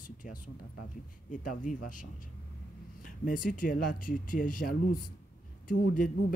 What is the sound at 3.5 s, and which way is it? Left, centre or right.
Speech, left.